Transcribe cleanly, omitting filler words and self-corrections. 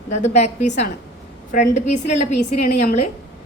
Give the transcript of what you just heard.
അത് ബാക്ക് പീസാണ്. ഫ്രണ്ട് പീസിലുള്ള പീസിനെയാണ് നമ്മൾ